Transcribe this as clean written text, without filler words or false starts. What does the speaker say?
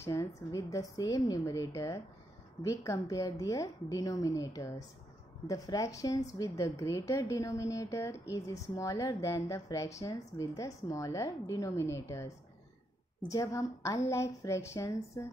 With the same numerator, we compare their denominators. The fractions with the greater denominator is smaller than the fractions with the smaller denominators. जब हम unlike fractions